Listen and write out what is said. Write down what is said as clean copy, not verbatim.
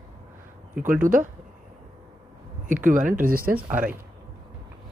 equal to the equivalent resistance Ri.